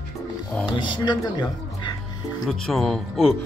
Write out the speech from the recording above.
10년 전이야. 그렇죠.